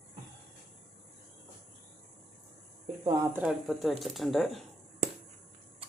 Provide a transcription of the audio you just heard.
ഒരു പാത്രം അടുപ്പത്ത് വെച്ചിട്ടുണ്ട്.